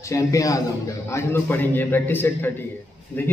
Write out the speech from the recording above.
Champion allrounder. आज हम लोग पढ़ेंगे प्रैक्टिस सेट 38। देखिए।